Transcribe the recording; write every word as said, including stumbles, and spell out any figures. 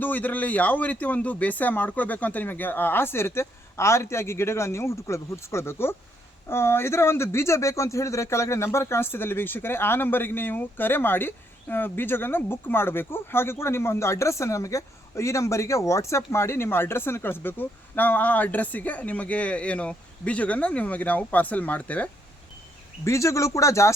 ಇದರಲ್ಲಿ ಯಾವ ರೀತಿ ಒಂದು ಬೇಸಾಯ ಮಾಡ್ಕೊಳ್ಬೇಕು ಅಂತ ನಿಮಗೆ ಆ- ಆಸೆ ಇರುತ್ತೆ, ಆ ರೀತಿಯಾಗಿ ಗಿಡಗಳನ್ನು ನೀವು ಹುಟ್ಕೊಳ್ಬೇಕು ಹುಟ್ಟಿಸ್ಕೊಳ್ಬೇಕು. ಆ, ಇದರ ಒಂದು ಬೀಜ ಬೇಕು ಅಂತ ಹೇಳಿದರೆ ಕೆಳಗಡೆ ನಂಬರ್ ಕಾಣಿಸ್ತಿದೆ ವೀಕ್ಷಕರೇ, ಆ ನಂಬರಿಗೆ ನೀವು ಕರೆ ಮಾಡಿ ಆ, ಬೀಜಗಳನ್ನು ಬುಕ್ ಮಾಡಬೇಕು. ಹಾಗೆ ಕೂಡ ನಿಮ್ಮ ಒಂದು ಅಡ್ರೆಸ್ಸನ್ನು ನಮಗೆ ಈ ನಂಬರಿಗೆ ವಾಟ್ಸಪ್ ಮಾಡಿ ನಿಮ್ಮ ಅಡ್ರೆಸ್ಸನ್ನು ಕಳಿಸ್ಬೇಕು. ನಾವು ಆ ಅಡ್ರೆಸ್ಸಿಗೆ ನಿಮಗೆ ಏನು ಬೀಜಗಳನ್ನು ನಿಮಗೆ ನಾವು ಪಾರ್ಸೆಲ್ ಮಾಡ್ತೇವೆ. ಬೀಜಗಳು ಕೂಡ ಜಾಸ್ತಿ.